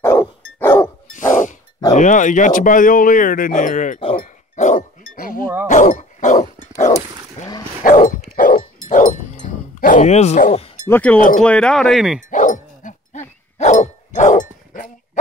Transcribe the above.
Yeah, he got you by the old ear, didn't he, Rick? He is looking a little played out, ain't he?